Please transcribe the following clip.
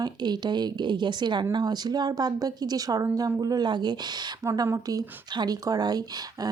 এই গ্যাসে রান্না হয়েছিলো। আর বাদবাকি যে সরঞ্জামগুলো লাগে, মোটামুটি হাঁড়ি কড়াই।